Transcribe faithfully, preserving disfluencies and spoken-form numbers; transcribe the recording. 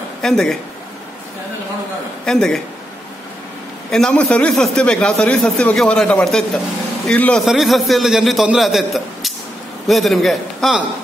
ಎಂತಗೆ ಎಂತಗೆ ನಮಗೆ ಸರ್ವಿಸ್ ರಸ್ತೆ ಬೇಕು. ನಾವು ಸರ್ವಿಸ್ ರಸ್ತೆ ಬಗ್ಗೆ ಹೋರಾಟ ಮಾಡ್ತಾ ಇತ್ತು. ಇಲ್ಲ ಸರ್ವಿಸ್ ರಸ್ತೆಯಲ್ಲಿ ಜನರಿಗೆ ತೊಂದರೆ ಆಗ್ತಾ ಇತ್ತು, ಗೊತ್ತಾಯ್ತಾ ನಿಮಗೆ? ಹಾಂ.